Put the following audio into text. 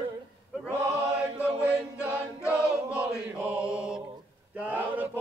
Ride the wind and go, Molly Hawk. Down upon